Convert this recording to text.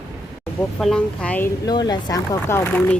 บกฝรั่งขายโลละ399หมองนี้